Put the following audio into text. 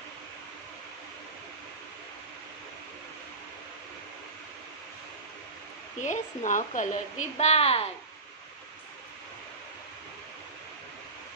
Yes, now color the bag.